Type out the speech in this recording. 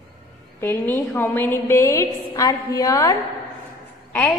Tell me how many beds are here?